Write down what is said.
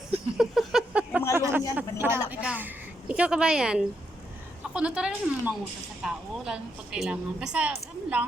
May mga loan yan, paniwala ka. Ikaw. Ikaw, kabayan. Ako, natural naman mangutang sa tao, lalo na pag kailangan. Basta, ano lang,